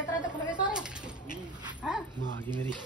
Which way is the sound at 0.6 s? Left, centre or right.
Centre.